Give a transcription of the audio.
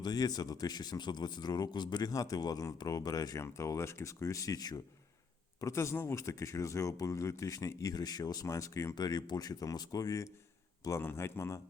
Вдається до 1722 року зберігати владу над правобережжям та Олешківською Січчю. Проте знову ж таки через геополітичні ігрища Османської імперії, Польщі та Московії планом гетьмана.